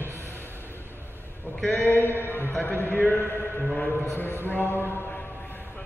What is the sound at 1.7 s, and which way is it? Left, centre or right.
Speech, left.